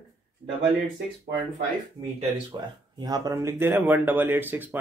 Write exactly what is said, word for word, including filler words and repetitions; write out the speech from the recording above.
Double eight six point five meter square. यहाँ पर हम लिख दे रहे हैं one double eight six.